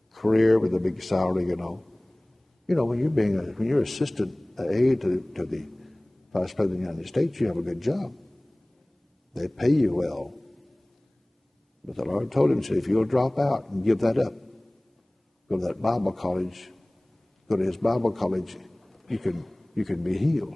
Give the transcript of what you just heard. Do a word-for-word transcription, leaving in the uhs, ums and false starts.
Career with a big salary, you know. You know, when you're being a, when you're assistant aide to, to the Vice President of the United States, you have a good job. They pay you well. But the Lord told him, said, if you'll drop out and give that up, go to that Bible college, go to his Bible college, you can, you can be healed.